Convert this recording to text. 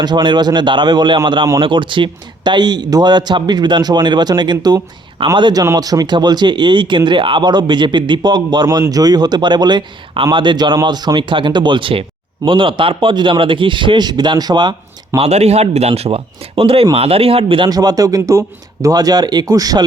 বিধানসভা নির্বাচনে দাঁড়াবে বলে আমরা মনে করছি। তাই 2026 বিধানসভা নির্বাচনে কিন্তু আমাদের জনমত সমীক্ষা বলছে এই কেন্দ্রে আবারও বিজেপির দীপক বর্মন জয়ী হতে পারে বলে আমাদের জনমত সমীক্ষা কিন্তু বলছে। বন্ধুরা, তারপর যদি আমরা দেখি শেষ বিধানসভা মাদারিহাট বিধানসভা। বন্ধুরা, এই মাদারিহাট বিধানসভাতেও কিন্তু 2021 সালে।